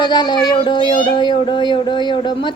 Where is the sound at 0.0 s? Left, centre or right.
Centre.